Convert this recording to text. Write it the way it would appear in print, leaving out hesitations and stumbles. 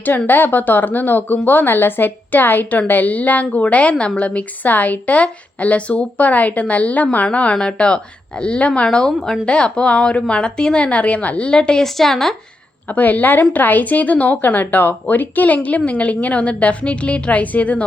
ണ്ട്. അപ്പോൾ തുറന്ന് നോക്കുമ്പോൾ നല്ല സെറ്റായിട്ടുണ്ട്. എല്ലാം കൂടെ നമ്മൾ മിക്സായിട്ട് നല്ല സൂപ്പറായിട്ട് നല്ല മണമാണ് കേട്ടോ. നല്ല മണവും ഉണ്ട്. അപ്പോൾ ആ ഒരു മണത്തിൽ നിന്ന് തന്നെ അറിയാം നല്ല ടേസ്റ്റാണ്. അപ്പോൾ എല്ലാവരും ട്രൈ ചെയ്ത് നോക്കണം കേട്ടോ. ഒരിക്കലെങ്കിലും നിങ്ങൾ ഇങ്ങനെ ഒന്ന് ഡെഫിനറ്റ്ലി ട്രൈ ചെയ്ത്.